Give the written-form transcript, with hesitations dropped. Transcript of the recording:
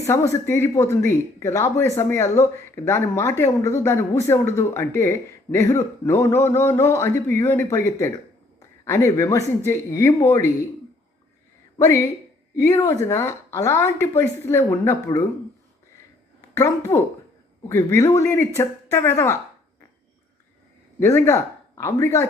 సమస్య తీరిపోతుంది, ఇక రాబోయే సమయాల్లో దాని మాటే ఉండదు, దాని ఊసే ఉండదు అంటే Nehru no no no no అని చెప్పి యుఎన్కి పరిగెత్తాడు అని విమర్శించే ఈ మోడీ మరి ఈ రోజున అలాంటి పరిస్థితులే ఉన్నప్పుడు ట్రంప్ ఒక విలువ లేని చెత్త వెధవ. నిజంగా అమెరికా.